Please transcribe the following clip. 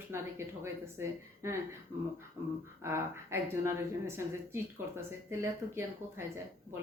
নারীকে ঠকাইতেছে, হ্যাঁ, একজন আরেকজনের সঙ্গে চিট করতেছে, তাহলে এত জ্ঞান কোথায় যায় বলে?